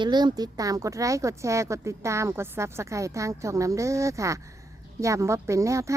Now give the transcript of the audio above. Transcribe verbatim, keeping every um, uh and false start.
อย่าลืมติดตามกดไลค์กดแชร์กดติดตามกด subscribe ทางช่องน้ำเด้อค่ะ ย้ำว่าเป็นแนวทาง